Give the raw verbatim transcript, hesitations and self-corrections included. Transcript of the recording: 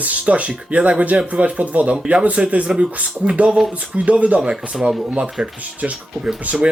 Sztosik. Jednak będziemy pływać pod wodą. Ja bym sobie tutaj zrobił squidową, squidowy domek. Pasowałby, o matkę, jak to się ciężko kupię. Potrzebujemy.